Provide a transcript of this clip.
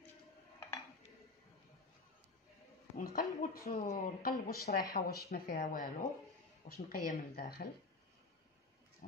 ونقلبوا الشريحة واش ما فيها والو، واش نقية من الداخل.